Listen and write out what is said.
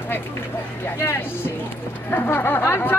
Yes. I'm